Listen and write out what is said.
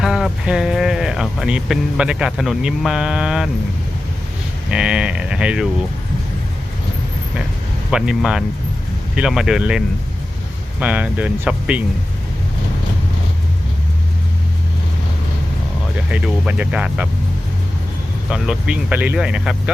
ท่าแพ เอาอันนี้เป็นบรรยากาศถนนนิมมาน แหมให้ดู เนี่ยวันนิมมาน ที่เรามาเดินเล่น มาเดินช้อปปิ้ง อ๋อเดี๋ยวให้ดูบรรยากาศแบบ ตอนรถวิ่งไปเรื่อยๆนะครับก็